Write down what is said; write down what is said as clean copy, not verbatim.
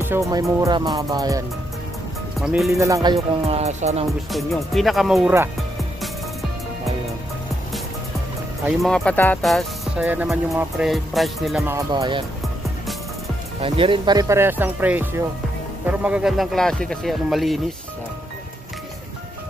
May mura mga bayan. Mamili na lang kayo kung saan ang gusto nyo. Pinakamura. Ayun. Ay, yung mga patatas, ayan naman yung mga price nila mga bayan. Hindi rin pare-parehas ng presyo. Pero magagandang klase kasi ano, malinis.